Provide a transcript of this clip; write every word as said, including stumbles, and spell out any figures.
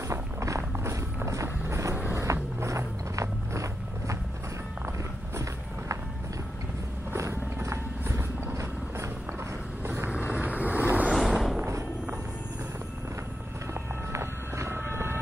(no speech)